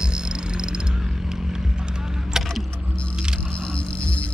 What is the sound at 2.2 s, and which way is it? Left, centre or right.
Vehicle, centre.